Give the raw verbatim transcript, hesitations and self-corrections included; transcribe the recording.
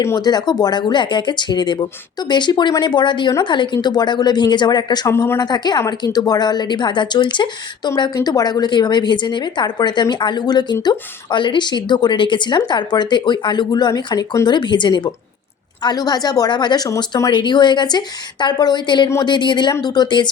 এর মধ্যে দেখো বড়াগুলো একে একে ছেড়ে দেবো। তো বেশি পরিমাণে বড়া দিও না, তাহলে কিন্তু বড়াগুলো ভেঙে যাওয়ার একটা সম্ভাবনা থাকে। আমার কিন্তু বড়া অলরেডি ভাজা চলছে, তোমরাও কিন্তু বড়াগুলোকে এইভাবে ভেজে নেবে। তারপরেতে আমি আলুগুলো কিন্তু অলরেডি সিদ্ধ করে রেখেছিলাম, তারপরেতে ওই আলুগুলো আমি খানিকক্ষণ ধরে ভেজে নেব। আলু ভাজা, বড়া ভাজা সমস্ত আমার রেডি হয়ে গেছে। তারপর ওই তেলের মধ্যে দিয়ে দিলাম দুটো তেজ।